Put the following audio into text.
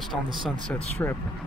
On the Sunset Strip.